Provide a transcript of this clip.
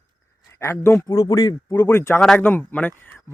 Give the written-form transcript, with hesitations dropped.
একদম পুরোপুরি পুরোপুরি জায়গাটা একদম মানে।